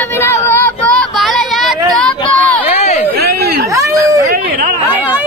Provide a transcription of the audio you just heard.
Balayya.